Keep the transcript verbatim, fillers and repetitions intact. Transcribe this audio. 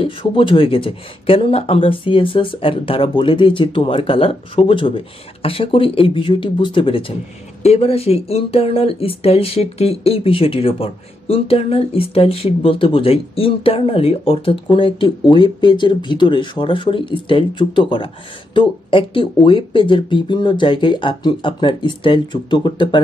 সবুজ হয়ে গেছে, কেননা আমরা সিএসএস এর দ্বারা বলে দিয়েছি তোমার কালার সবুজ হবে। আশা করি এই বিষয়টি বুঝতে পেরেছেন। এবার আসি internal style sheet কি এই বিষয়টির উপর। Internal style sheet বলতে বোঝায় ইন্টারনালি, অর্থাৎ কোনো একটি ওয়েব পেজের ভিতরে সরাসরি স্টাইল যুক্ত করা। তো একটি ওয়েব পেজের বিভিন্ন জায়গায় আপনি আপনার স্টাইল যুক্ত করতে পারেন।